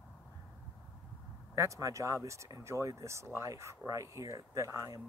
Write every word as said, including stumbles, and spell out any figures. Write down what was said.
That's my job, is to enjoy this life right here that I am.